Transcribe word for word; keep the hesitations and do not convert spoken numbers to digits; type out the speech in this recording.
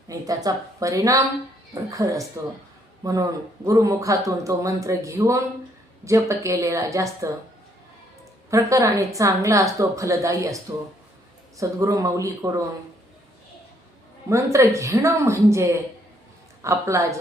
आणि त्याचा परिणाम प्रखर असतो. म्हणून गुरुमुखातून तो मंत्र घेऊन जप केलेला जास्त प्रखर आणि चांगला असतो, फलदायी असतो. सद्गुरू माऊलीकडून मंत्र घेणं म्हणजे आपला.